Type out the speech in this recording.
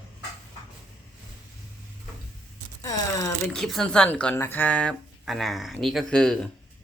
เป็นคลิปสั้นๆก่อนนะครับอันน่ะนี่ก็คือ